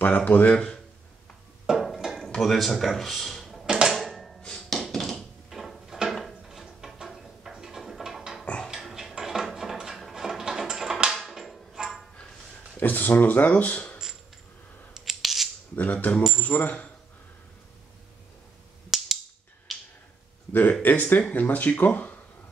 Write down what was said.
Para poder sacarlos. Estos son los dados de la termofusora. De este, el más chico,